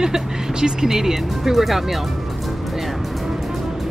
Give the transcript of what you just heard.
She's Canadian. Pre-workout meal. Banana.